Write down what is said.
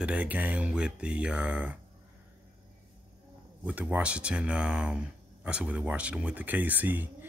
That game with the Washington, I said with the Washington, with the KC.